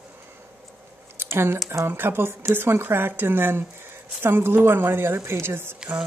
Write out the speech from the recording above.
And this one cracked, and then some glue on one of the other pages.